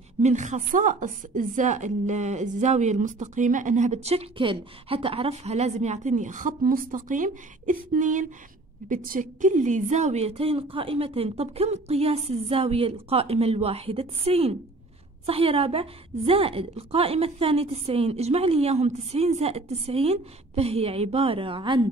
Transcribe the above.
من خصائص الزاوية المستقيمة أنها بتشكل، حتى أعرفها لازم يعطيني خط مستقيم. اثنين، بتشكل لي زاويتين قائمتين. طب كم قياس الزاوية القائمة الواحدة؟ 90، صح يا رابع؟ زائد القائمة الثانية 90، اجمع لي إياهم 90 زائد 90، فهي عبارة عن.